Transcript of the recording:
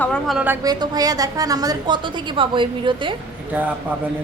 সবার ভালো লাগবে। তো ভাইয়া দেখান আমাদের কত থেকে পাবো এই ভিডিওতে? এটা পাবেন।